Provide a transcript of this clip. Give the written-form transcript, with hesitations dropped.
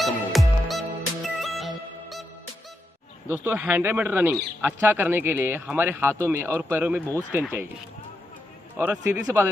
कम हो गई। दोस्तों 100 मीटर रनिंग अच्छा करने के लिए हमारे हाथों में और पैरों में बहुत स्ट्रेंथ चाहिए। और सीधी सी बात है।